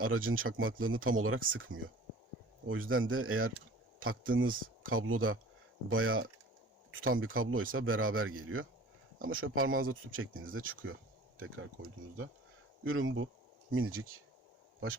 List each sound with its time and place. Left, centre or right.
0.0 s speech: right
12.8 s speech: right